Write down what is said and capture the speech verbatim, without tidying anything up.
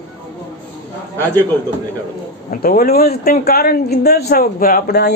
આજે કહું તમને, હેડો. તો ઓલું તમે કારણ દર્શાવો કે ભાઈ આપણે અહીંયા.